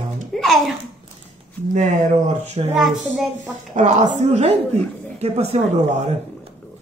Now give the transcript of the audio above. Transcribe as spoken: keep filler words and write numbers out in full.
Nero. Nero Arceus. Grazie del pacchetto. Allora, astri lucenti che possiamo trovare?